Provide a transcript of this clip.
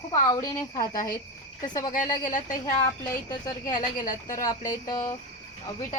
खूप आवडीने खात आहेत. तसं बघायला गेलं तर ह्या आपल्या इथं जर घ्यायला गेलात तर आपल्या इथं विटा.